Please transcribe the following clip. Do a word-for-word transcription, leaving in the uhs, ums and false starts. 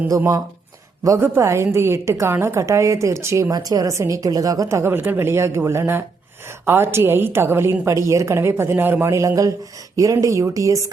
பொருந்துமா? வகுப்பு ஐந்து எட்டுக்கான கட்டாய தேர்ச்சியை மத்திய அரசு நீக்கியுள்ளதாக தகவல்கள் வெளியாகியுள்ளன. ஆர்டிஐ தகவலின்படி ஏற்கனவே பதினாறு மாநிலங்கள், இரண்டு யூடிஎஸ்.